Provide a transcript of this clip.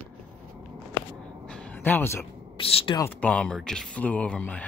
That was a stealth bomber just flew over my